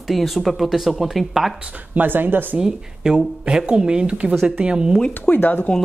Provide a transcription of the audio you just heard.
Tem super proteção contra impactos, mas ainda assim eu recomendo que você tenha muito cuidado com o